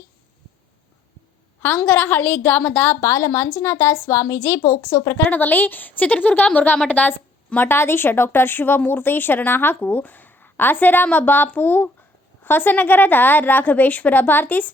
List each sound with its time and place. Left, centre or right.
1.9 s a woman's voice: left
3.0 s a woman's voice: left
3.5 s speech: left
5.3 s a woman's voice: left
7.6 s a woman's voice: left